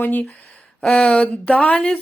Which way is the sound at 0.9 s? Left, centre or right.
Left.